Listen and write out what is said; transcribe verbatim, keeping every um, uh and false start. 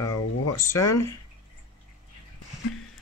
Watson.